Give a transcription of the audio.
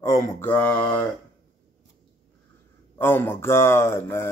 Oh my God. Oh my God, man.